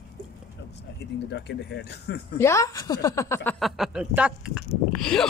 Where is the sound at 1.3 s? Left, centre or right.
Left.